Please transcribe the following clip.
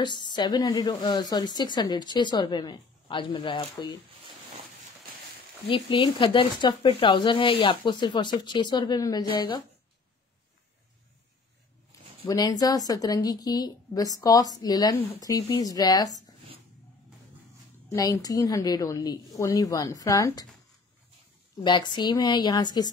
700, sorry 600, 600 रुपये में आज मिल रहा है आपको ये। ये प्लेन खद्दर स्टफ पे ट्राउजर है, ये आपको सिर्फ और सिर्फ 600 रुपये में मिल जाएगा। बोनेंजा सतरंगी की viscose linen 3 piece dress 1900 only, only one। Front back same है, यहाँ इसके।